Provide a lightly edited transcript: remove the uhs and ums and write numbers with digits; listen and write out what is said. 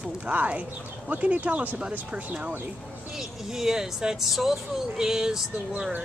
Guy. What can you tell us about his personality? He is. That soulful is the word.